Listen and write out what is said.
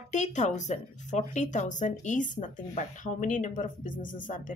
40,000 is nothing but how many number of businesses are there?